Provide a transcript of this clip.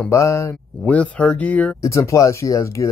Combined with her gear, it's implied she has gear.